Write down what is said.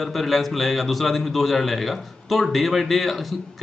रुपये रिलायंस में लगेगा, दूसरा दिन भी 2000 लगेगा, तो day by day.